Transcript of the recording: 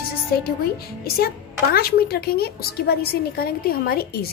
Set हो गई। इसे आप 5 मिनट रखेंगे, उसके बाद इसे निकालेंगे तो हमारे इजी।